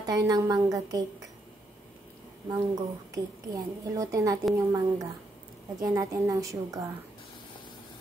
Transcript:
Tayo ng mangga cake. Mango cake. Yan. Iluto natin yung mangga. Lagyan natin ng sugar.